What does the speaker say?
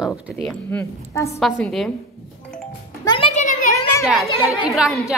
Qalıbdı deyə. Bas. Bas indi. Mən gələ bilərəm. Gəl, gəl İbrahim gəl.